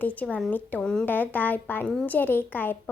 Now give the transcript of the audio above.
വന്നിട്ടുണ്ട്. ദാ ഇപ്പം 5:30 ആയപ്പോൾ.